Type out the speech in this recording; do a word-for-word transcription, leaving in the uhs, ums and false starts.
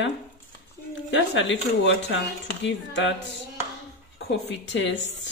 Just a little water to give that coffee taste.